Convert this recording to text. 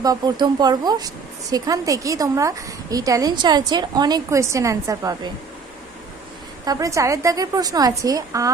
বা প্রথম পর্ব, সেখান থেকেই তোমরা এই ট্যালেন্ট সার্চের অনেক কোয়েশ্চেন অ্যান্সার পাবে। তারপরে চারের দাগের প্রশ্ন আছে,